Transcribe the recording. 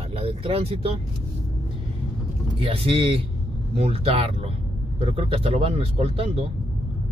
La del tránsito y así multarlo. Pero creo que hasta lo van escoltando.